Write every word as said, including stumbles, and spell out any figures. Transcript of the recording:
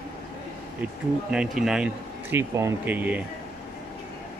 ये two ninety nine three pound के ये।